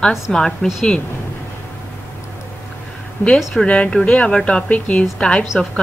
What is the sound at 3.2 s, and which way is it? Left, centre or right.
Speech, left.